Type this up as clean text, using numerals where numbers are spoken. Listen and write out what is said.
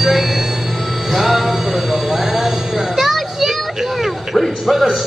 Time for the last round. Don't shoot him! Reach for the